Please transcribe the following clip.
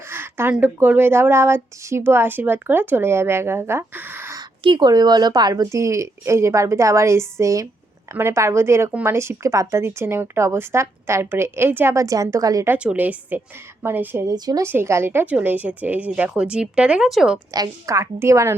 তাণ্ডব করবে, তারপরে আবার শিবও আশীর্বাদ করে চলে যাবে একা একা। কী করবে বলো? পার্বতী, এই যে পার্বতী আবার এসছে, মানে পার্বতী এরকম মানে শিবকে পাত্তা দিচ্ছে না একটা অবস্থা। তারপরে এই যে আবার জ্যান্ত কালীটা চলে এসছে, মানে সেজেছিল সেই কালীটা চলে এসেছে। এই যে দেখো জিভটা দেখেছো, এক কাঠ দিয়ে বানানো।